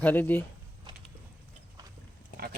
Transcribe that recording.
ખરીદી.